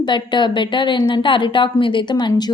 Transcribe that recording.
But better ఏంటంటే అరిటాకు మీద అయితే మంచిగా.